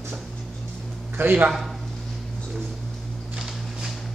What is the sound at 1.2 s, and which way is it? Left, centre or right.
Speech, right.